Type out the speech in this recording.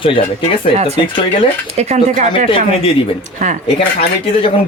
হয়ে যাবে, ঠিক আছে? তো ফিক্সড হয়ে গেলে এখান থেকে আটার খামিরটা এখানে দিয়ে দিবেন। হ্যাঁ। এখানে খামিরটিতে যখন